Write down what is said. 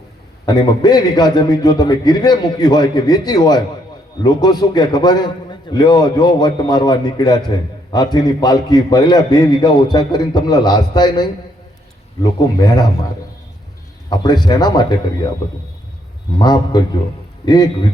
અને એમાં 2 વીઘા જમીન જો તમે ગીરવે મૂકી હોય કે વેચી હોય, લોકો શું કે ખબર હે? લ્યો જો વટ મારવા નીકળ્યા છે, હાથીની પાલખી પર. એટલે 2 વીઘા ઓછા કરીને તમને લાજતાય નહીં. લોકો મેળા મારે. આપણે શેના માટે કરીએ આ બધું? માફ કરજો. એક.